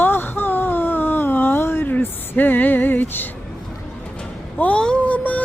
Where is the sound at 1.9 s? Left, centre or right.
Left.